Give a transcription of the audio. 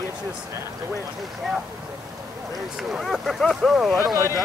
It's just the way it takes off is very similar. Oh, I don't like that.